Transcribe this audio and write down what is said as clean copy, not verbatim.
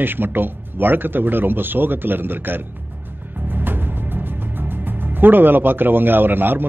மட்டும் வழக்கத்தை விட ரொம்ப சோகத்தில் இருந்திருக்காரு. கூட வேலை பார்க்குறவங்க அவரை நார்மல்.